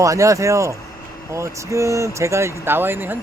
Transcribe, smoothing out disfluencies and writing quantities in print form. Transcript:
안녕하세요. 지금 제가 나와 있는